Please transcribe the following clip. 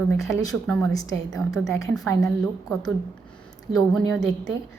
তুমি খালি শুকনো মরিচটাই দাও। তো দেখেন ফাইনাল লুক কত লোভনীয় দেখতে।